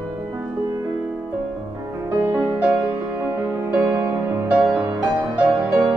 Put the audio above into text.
(no speech)